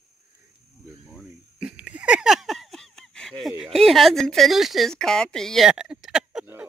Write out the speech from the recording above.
Good morning. Hey, He hasn't finished his coffee yet. No.